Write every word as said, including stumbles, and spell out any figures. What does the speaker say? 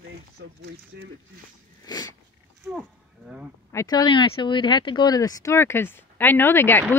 Made Subway sandwiches. Yeah. I told him, I said we'd have to go to the store because I know they got gluten.